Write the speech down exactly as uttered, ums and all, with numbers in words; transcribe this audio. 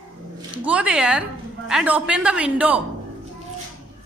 Go there and open the window.